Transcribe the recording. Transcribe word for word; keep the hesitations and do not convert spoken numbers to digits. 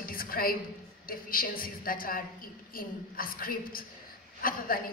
Describe deficiencies that are in a script other than.